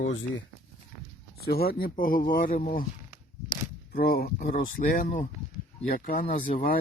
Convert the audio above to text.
Друзі, сьогодні поговоримо про рослину, яка називається.